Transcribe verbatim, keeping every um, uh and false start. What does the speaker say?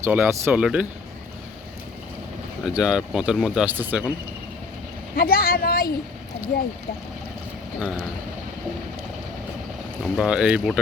চলে আসছে অলরেডি, যা পথের মধ্যে আসতেছে এখন। হ্যাঁ, আমরা এই বোটে।